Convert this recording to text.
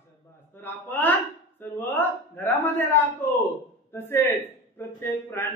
तर आपण सर्व घरामध्ये राहतो. तसेच प्रत्येक प्राणी.